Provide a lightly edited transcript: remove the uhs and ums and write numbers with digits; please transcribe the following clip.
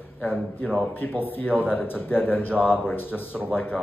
And, you know, people feel that it's a dead-end job or it's just sort of like a